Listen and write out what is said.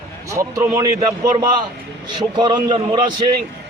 Chhatramani Debbarma, Sukharanjan Murasing.